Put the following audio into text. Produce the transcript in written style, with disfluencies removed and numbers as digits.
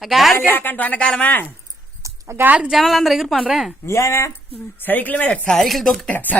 గాలికి లేకంటే వెనకాలమా? గాలికి జనాలు అందరూ ఎగిరిపోనరే. ఏమే, సైకిల్ మీద సైకిల్ దొక్కుతా.